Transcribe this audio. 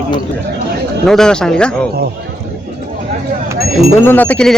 90,000 सांगली का? हो. दोन दोन दातं केलेली.